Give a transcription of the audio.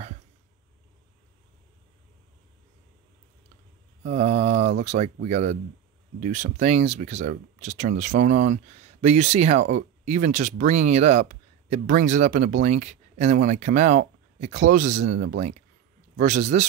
Looks like we got to do some things because I just turned this phone on. But you see how even just bringing it up, it brings it up in a blink, and then when I come out, it closes it in a blink. Versus this.